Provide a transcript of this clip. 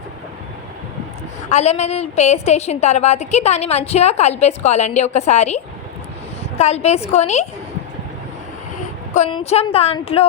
అల్లం వెల్లుల్లి పేస్ట్ వేసిన తర్వాతకి దాన్ని మంచిగా కలిపేసుకోవాలండి. ఒకసారి కలిపేసుకొని కొంచెం దాంట్లో.